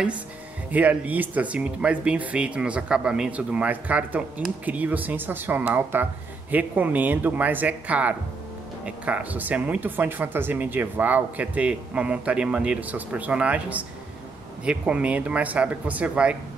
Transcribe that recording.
Mais realista, assim, muito mais bem feito nos acabamentos e tudo mais. Cara, então incrível, sensacional, tá? Recomendo, mas é caro. É caro. Se você é muito fã de fantasia medieval, quer ter uma montaria maneira dos seus personagens, recomendo, mas saiba que você vai